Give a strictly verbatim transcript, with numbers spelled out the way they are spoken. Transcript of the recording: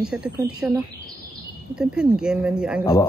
Ich hätte, könnte ich ja noch mit dem Pin gehen, wenn die eingeschossen. Aber.